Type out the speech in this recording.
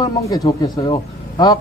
게 좋겠어요.